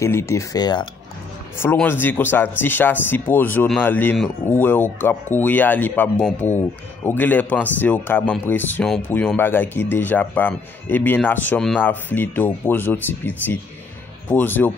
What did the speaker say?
Ke li te fè a. Florence di konsa, Ti Chasi poze w nan lin ou wè w ap kouri a li pap bon pou ou. Ou genlè panse w ka banm presyon pou yon bagay ki deja pa m. Ebyen nasyon m nan ap flite w, poze w ti pitit. Poze w.